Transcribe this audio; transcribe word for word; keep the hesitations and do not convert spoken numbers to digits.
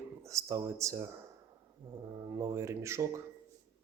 Ставиться е, новий ремішок.